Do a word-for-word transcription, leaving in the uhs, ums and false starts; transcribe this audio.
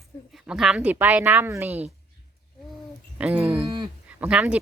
บังคับที่ไปน้ำนี่ เออ บังคับที่